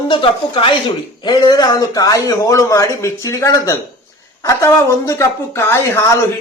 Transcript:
1 ಕಪ್ಪು ಕಾಯಿ ಸುಳಿ ಹೇಳಿದರೆ ಅವನು ಕಾಯಿ ಹೋಳು ಮಾಡಿ ಮಿಕ್ಸಿಲಿ ಕಡದದ್ದು, ಅಥವಾ 1 ಕಪ್ಪು ಕಾಯಿ ಹಾಲು.